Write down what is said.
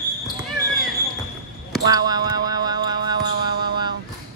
Wow, wow, wow, wow, wow, wow, wow, wow, wow, wow, wow.